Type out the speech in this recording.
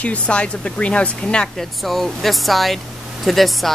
Two sides of the greenhouse connected, so this side to this side.